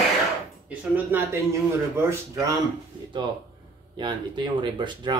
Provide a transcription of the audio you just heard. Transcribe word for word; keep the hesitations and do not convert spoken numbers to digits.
Isunod natin yung reverse drum. Ito. Yan, ito yung reverse drum.